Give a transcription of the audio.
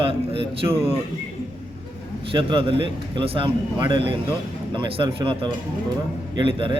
ಹೆಚ್ಚು ಕ್ಷೇತ್ರದಲ್ಲಿ ಕೆಲಸ ಮಾಡಲಿ ಎಂದು ನಮ್ಮ ಎಸ್.ಆರ್. ವಿಶ್ವನಾಥ್ ಅವರು ಹೇಳಿದ್ದಾರೆ.